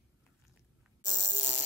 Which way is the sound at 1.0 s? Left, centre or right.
Centre.